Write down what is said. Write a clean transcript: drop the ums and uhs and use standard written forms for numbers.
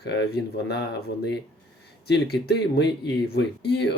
він, вона, вони. Тільки ти, ми і ви. І